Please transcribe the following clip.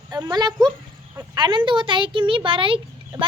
मला खूप आनंद होत आहे की मी 12वी.